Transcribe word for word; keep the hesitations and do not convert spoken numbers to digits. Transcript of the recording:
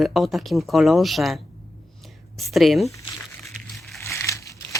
O takim kolorze pstrym.